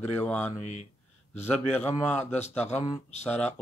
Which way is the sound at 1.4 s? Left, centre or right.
Centre.